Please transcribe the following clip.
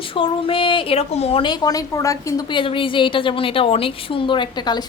শোরুমে এরকম অনেক অনেক প্রোডাক্ট কিন্তু পেয়ে যাবেন। এই যে এটা যেমন, এটা অনেক সুন্দর একটা কালেকশন।